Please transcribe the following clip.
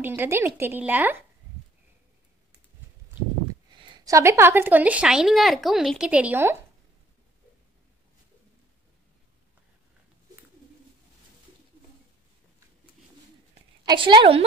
அப்படின்றது எனக்கு தெரியல. ஸோ அப்படியே பார்க்குறதுக்கு வந்து ஷைனிங்காக இருக்குது, உங்களுக்கே தெரியும். ஆக்சுவலாக ரொம்ப